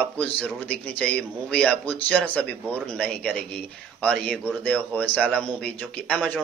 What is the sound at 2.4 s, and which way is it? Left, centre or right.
A man's voice, centre.